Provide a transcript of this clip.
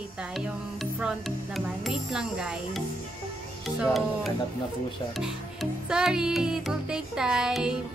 Kita yung front naman. Wait lang, guys. So, Naghanap na po siya. Sorry, it will take time.